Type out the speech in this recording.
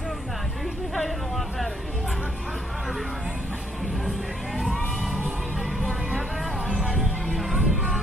Usually hide it a lot better.